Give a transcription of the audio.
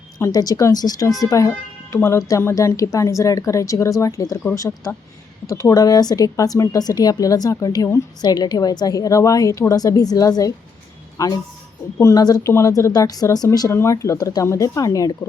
आणि त्याची कन्सिस्टन्सी पाहा, तुम्हाला त्यामध्ये आणखी पाणी जर ॲड करायची गरज वाटली तर करू शकता. आता थोड्या वेळासाठी, एक 5 मिनटासाठी आपल्याला झाकण ठेवून साईडला ठेवायचं आहे. रवा आहे थोडासा भिजला जाईल आणि पुन्हा जर तुम्हाला जर दाटसर असं मिश्रण वाटलं तर त्यामध्ये पाणी ॲड करू.